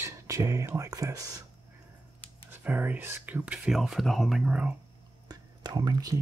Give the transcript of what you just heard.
J like this. It's very scooped feel for the homing row, the homing key.